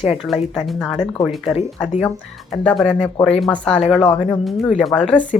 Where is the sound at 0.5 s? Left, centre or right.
Centre.